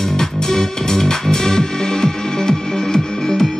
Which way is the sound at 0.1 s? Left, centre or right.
Centre.